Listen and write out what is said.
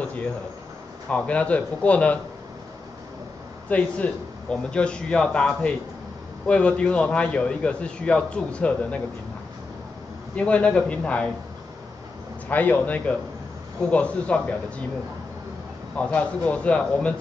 结合，好，跟它做。不过呢，这一次我们就需要搭配 Webduino，它有一个是需要注册的那个平台，因为那个平台才有那个 Google 试算表的积木，好，它这个是我们。